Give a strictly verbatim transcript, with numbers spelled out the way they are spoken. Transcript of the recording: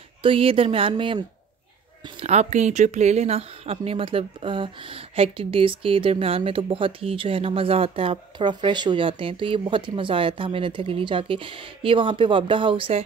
तो ये दरमियान में आप कहीं ट्रिप ले लेना अपने मतलब हेक्टिक डेज़ के दरमियान में, तो बहुत ही जो है ना मज़ा आता है, आप थोड़ा फ्रेश हो जाते हैं। तो ये बहुत ही मज़ा आया था हमें नथिया गली जाके। ये वहाँ पे वापडा हाउस है।